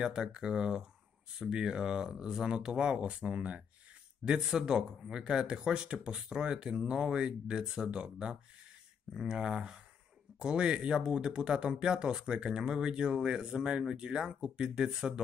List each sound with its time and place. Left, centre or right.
0.0 s speech: centre
4.2 s speech: centre